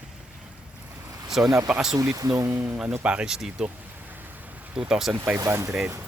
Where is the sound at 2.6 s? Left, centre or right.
Centre.